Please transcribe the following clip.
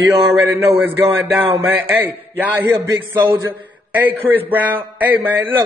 You already know what's going down, man. Hey, y'all hear Big Soulja. Hey, Chris Brown. Hey, man, look.